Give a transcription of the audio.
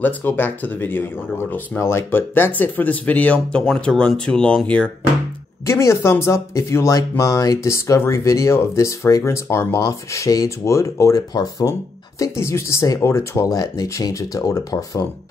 Let's go back to the video. You wonder what it'll smell like, but that's it for this video. Don't want it to run too long here. Give me a thumbs up if you liked my discovery video of this fragrance, Armaf Shades Wood Eau de Parfum. I think these used to say Eau de Toilette and they changed it to Eau de Parfum.